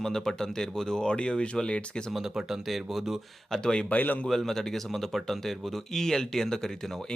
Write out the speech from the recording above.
ಸಂಬಂಧಪಟ್ಟಂತೆ ಇರ್ಬೋದು, audio visual ಏಡ್ಸ್ಗೆ ಸಂಬಂಧಪಟ್ಟಂತೆ ಇರಬಹುದು, ಅಥವಾ ಈ ಬೈಲಂಗುವಲ್ ಮೆಥಡ್ಗೆ ಸಂಬಂಧಪಟ್ಟಂತೆ ಇರ್ಬೋದು. ELT ಅಂತ ಕರಿತೀವಿ ನಾವು.